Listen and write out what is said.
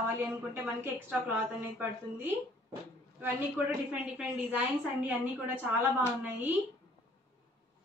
కావాలి అనుకుంటే మనకి ఎక్స్ట్రా క్లాత్ అనేది పడుతుంది. ఇవన్నీ కూడా different different designs అండి, అన్నీ కూడా చాలా బాగున్నాయి.